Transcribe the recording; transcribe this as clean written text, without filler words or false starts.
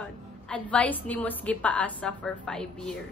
Advice nimo sa gipaasa for 5 years.